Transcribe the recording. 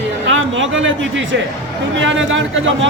આ મોગલે દીધી છે. દુનિયાને જાણ કરજો.